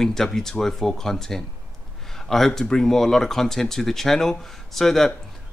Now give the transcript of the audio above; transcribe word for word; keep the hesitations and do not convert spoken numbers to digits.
W two oh four content. I hope to bring more a lot of content to the channel so that